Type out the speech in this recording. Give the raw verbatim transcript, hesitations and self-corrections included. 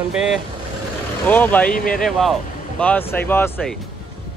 पे। ओ भाई मेरे वाह, बहुत सही बहुत सही।